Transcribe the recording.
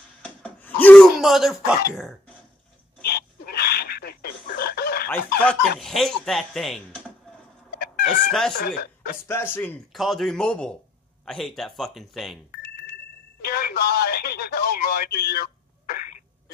You motherfucker! I fucking hate that thing! Especially in Call of Duty Mobile. I hate that fucking thing. Goodbye. He just home run to you.